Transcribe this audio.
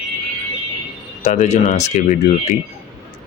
তাদের জন্য আজকে ভিডিওটি।